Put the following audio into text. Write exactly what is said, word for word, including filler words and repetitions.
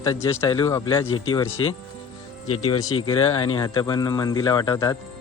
आता जस्ट आलो आपल्या जेटीवरशी. जेटीवरशी इकडं आणि हातं पण मंदीला वाटवतात.